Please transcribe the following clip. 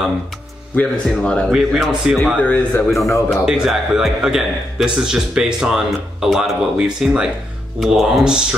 We haven't seen a lot of it. We don't see a lot. Maybe there is that we don't know about. Exactly. Like, again, this is just based on a lot of what we've seen, like long